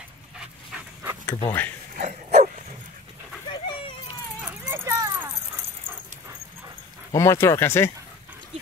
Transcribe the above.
Good boy. One more throw, can I see?